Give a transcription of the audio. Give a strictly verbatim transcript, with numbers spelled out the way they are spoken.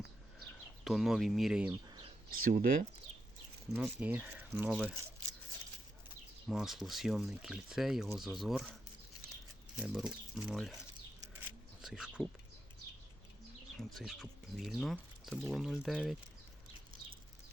То нові міряємо всюди. Ну і нове масло, сйомне кільце, його зазор. Я беру нуль. Оцей щуп. Оцей щуп вільно, це було нуль дев'ять.